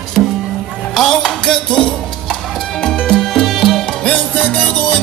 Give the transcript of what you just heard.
Aunque tú me has dejado.